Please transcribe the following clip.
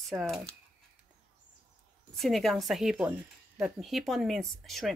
Sinigang sa hipon. That hipon means shrimp.